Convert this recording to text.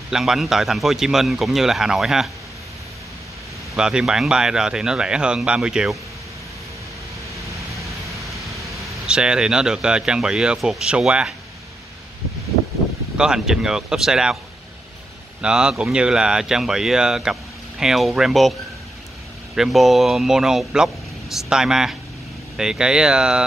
Lăn bánh tại thành phố Hồ Chí Minh cũng như là Hà Nội ha. Và phiên bản 3R thì nó rẻ hơn 30 triệu. Xe thì nó được trang bị phuộc Showa, có hành trình ngược upside down. Đó, cũng như là trang bị cặp heo Rainbow Monoblock Stylema. Thì cái